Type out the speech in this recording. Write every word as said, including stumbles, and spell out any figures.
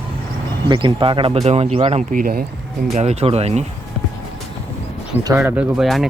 બાકી પાકડા બધા હજી વાડામાં પૂરી રહે, કેમ કે હવે છોડવાય નહીં. છોડા ભેગો ભાઈ આને.